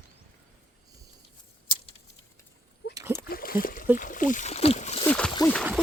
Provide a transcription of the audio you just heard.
เฮ้ยเฮ้ยอุ้ยอุ้ยอุ้ยอุ้ย